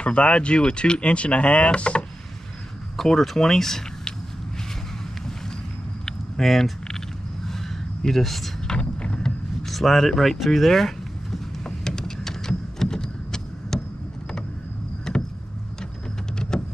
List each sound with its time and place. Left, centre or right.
0.0 s speech: left
3.0 s speech: centre
6.0 s a sound: centre
8.6 s vehicle: left
9.7 s speech: centre
11.6 s a sound: centre
15.1 s vehicle: centre
16.3 s vehicle: centre